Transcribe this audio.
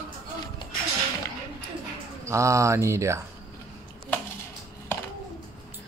Ni dia.